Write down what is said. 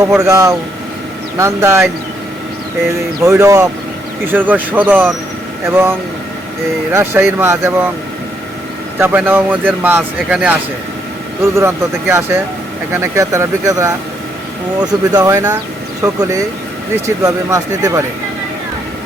গফরগাঁও, নান্দাইল, এই ভৈরব, কিশোরগঞ্জ সদর এবং এই রাজশাহীর মাছ এবং চাঁপাইনবাবগঞ্জের মাছ এখানে আসে, দূর দূরান্ত থেকে আসে। এখানে ক্রেতারা বিক্রেতারা কোনো অসুবিধা হয় না, সকলে নিশ্চিতভাবে মাছ নিতে পারে।